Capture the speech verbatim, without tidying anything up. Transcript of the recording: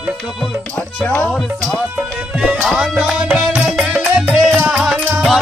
ये सब। अच्छा। और सास लेते आना, ननद लेते आना।